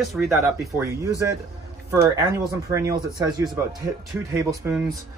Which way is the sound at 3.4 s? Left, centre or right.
Centre.